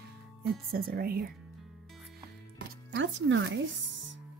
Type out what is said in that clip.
It says it right here. That's nice.